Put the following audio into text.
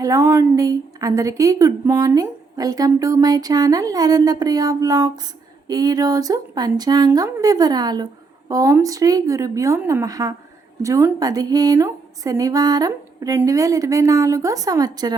Hello అండి, అందరికీ good morning. Welcome to my channel Narendra Priya vlogs. ఈరోజు పంచాంగం వివరాలు. ఓం శ్రీ గురుభ్యోం నమః. జూన్ 15 శనివారం 2024 సంవత్సరం.